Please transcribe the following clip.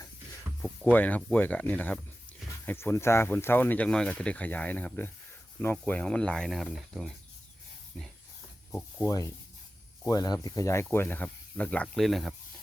พวกกล้วยนะครับกล้วยก็นี่แหละครับ ให้ฝนซาฝนเซานี่จักหน่อยก็จะได้ขยายนะครับเด้อนอกกล้วยของมันหลายนะครับเนี่ยตรงนี้ นี่ พวกกล้วย กล้วยแล้วครับที่ขยายกล้วยแล้วครับ หลักๆเลยนะครับ